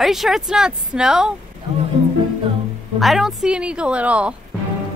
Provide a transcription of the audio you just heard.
Are you sure it's not snow? No, it's an eagle. I don't see an eagle at all.